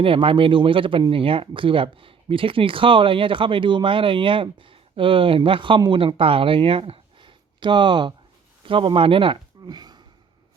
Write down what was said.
เนี่ย My Menu มันก็จะเป็นอย่างเงี้ย คือแบบมีเทคนิคอะไรเงี้ยจะเข้าไปดูไหมอะไรเงี้ย เออ เห็นไหมข้อมูลต่างๆ อะไรเงี้ย ก็ประมาณนี้น่ะ